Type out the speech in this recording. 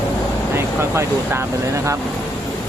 ให้ค่อยๆดูตามไปเลยนะครับ